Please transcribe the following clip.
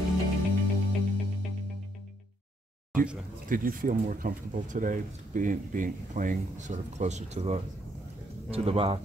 Did you feel more comfortable today being playing sort of closer to the box?